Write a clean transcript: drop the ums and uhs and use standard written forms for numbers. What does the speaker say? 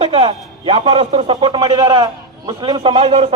ವ್ಯಾಪಾರಸ್ಥರು ಸಪೋರ್ಟ್ ಮಾಡಿದಾರ, ಮುಸ್ಲಿಂ ಸಮಾಜದವರು.